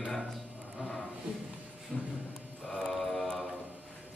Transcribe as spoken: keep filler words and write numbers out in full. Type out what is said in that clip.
That. Uh-huh. Uh,